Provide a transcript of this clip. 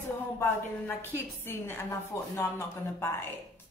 To Home Bargain and I keep seeing it and I thought, no, I'm not gonna buy it.